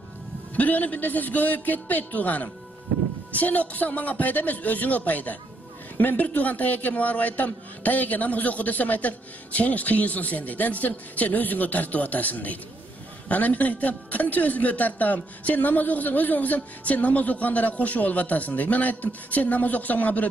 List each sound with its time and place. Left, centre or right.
0.6 s a man's voice: left